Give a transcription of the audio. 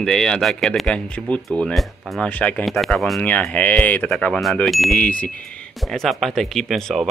Ideia da queda que a gente botou, né? Para não achar que a gente tá cavando linha reta, tá cavando na doidice. Essa parte aqui, pessoal,